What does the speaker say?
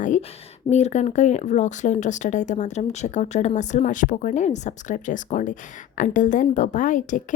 మీరు కనుక వ్లాగ్స్లో ఇంట్రెస్టెడ్ అయితే మాత్రం చెక్అవుట్ చేయడం అస్సలు మర్చిపోకండి అండ్ సబ్స్క్రైబ్ చేసుకోండి. Until then, bye, take.